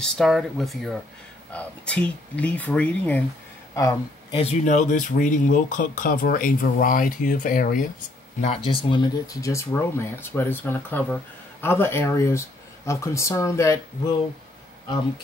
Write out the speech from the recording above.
Started with your Tealeaf reading, and as you know, this reading will cover a variety of areas, not just limited to just romance, but it's going to cover other areas of concern that will